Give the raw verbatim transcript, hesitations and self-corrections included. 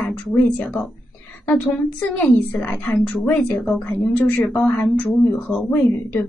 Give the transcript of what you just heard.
主谓结构。那从字面意思来看，主谓结构肯定就是包含主语和谓语，对。